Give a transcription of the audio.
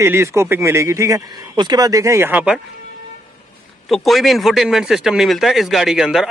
Telescopic मिलेगी, ठीक है। उसके बाद देखें यहाँ पर तो कोई भी इंफोटेनमेंट सिस्टम नहीं मिलता है इस गाड़ी के अंदर।